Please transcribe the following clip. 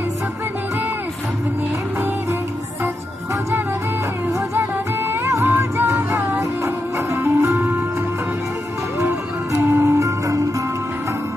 सपने रे सपने मेरे सच हो जाना रे, हो जाना रे, हो जाना रे।